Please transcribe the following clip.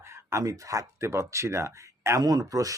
আমি থাকতে পারছি না, এমন প্রশ্ন।